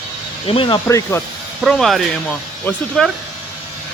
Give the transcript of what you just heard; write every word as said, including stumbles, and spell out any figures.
І ми, наприклад, проварюємо ось тут верх.